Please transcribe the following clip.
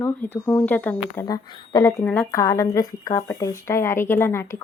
ಇದು ಹುಂಜ ತಂದಿದ್ದಲ್ಲ, ಅದೆಲ್ಲ ತಿನ್ನಲ್ಲ. ಕಾಲಂದರೆ ಸಿಕ್ಕಾಪಟ್ಟೆ ಇಷ್ಟ. ಯಾರಿಗೆಲ್ಲ ನಾಟಿ.